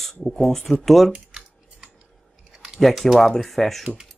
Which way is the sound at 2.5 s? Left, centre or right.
Centre.